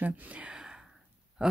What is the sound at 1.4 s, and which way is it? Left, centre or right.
Speech, centre.